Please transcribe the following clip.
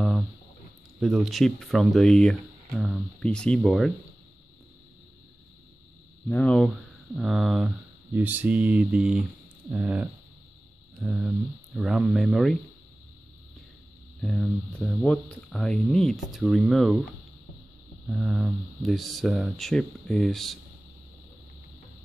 Little chip from the PC board. Now you see the RAM memory, and what I need to remove this chip is